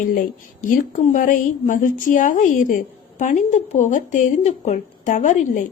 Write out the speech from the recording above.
இல்லை. இருக்கும் வரை மகிழ்ச்சியாக இரு. பணிந்து போக தெரிந்து கொள், தவறில்லை.